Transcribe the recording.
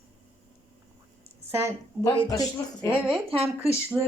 Sen bu Hem etek kışlık ya. Evet, hem kışlık.